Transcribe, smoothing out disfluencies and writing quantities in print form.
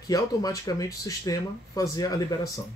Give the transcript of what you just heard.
Que automaticamente o sistema fazia a liberação.